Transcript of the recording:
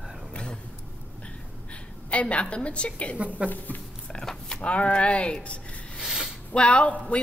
I don't know. A mathemachicken. So, all right. Well, we